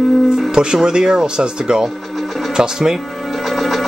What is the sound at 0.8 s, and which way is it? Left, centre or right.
Speech, centre.